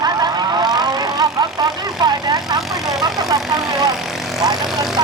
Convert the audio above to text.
ครับตอนนี้ฝ่ายแดงนำไปอยู่ครับสำหรับบุญหลวงฝ่ายน้ำเงิน